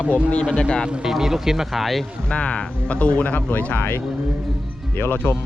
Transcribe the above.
ผมนี่บรรยากาศมีลูกชิ้นมาขายหน้าประตูนะครับ หน่วยฉาย เดี๋ยวเราชม